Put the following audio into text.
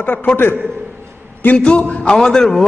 ঠোঁটের, কিন্তু আমাদের।